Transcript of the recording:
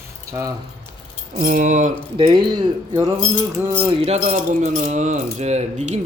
자, 내일 여러분들 그 일하다가 보면은 이제 rigging.